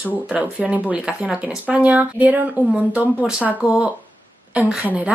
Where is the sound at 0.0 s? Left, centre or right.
Centre.